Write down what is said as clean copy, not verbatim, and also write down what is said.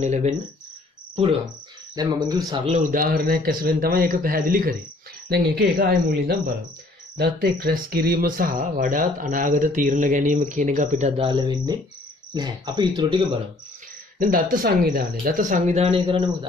ලැබෙන්න පුළුවන්. දැන් මම කිව්ව සරල උදාහරණයක් ඇසුරෙන් තමයි ඒක පැහැදිලි කරේ. දැන් එක එක ආයෙ මුලින් ඉඳන් බලමු. දත්ත එක් රැස් කිරීම සහ වඩාත් අනාගත තීරණ ගැනීම කියන එක අපිට අදාළ වෙන්නේ නැහැ. අපි ඉතුරු ටික බලමු. දැන් දත්ත සංවිධානය. දත්ත සංවිධානය කරන්නේ මොකද?